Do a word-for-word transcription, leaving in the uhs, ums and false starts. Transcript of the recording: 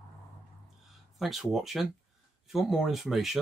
Thanks for watching. If you want more information,